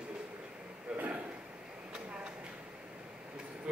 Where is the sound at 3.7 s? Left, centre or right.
Right.